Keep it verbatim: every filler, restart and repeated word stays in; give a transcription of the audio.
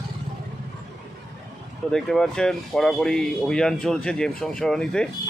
তো দেখতে পাচ্ছেন কড়াকড়ি অভিযান চলছে জেমসন সরণিতে।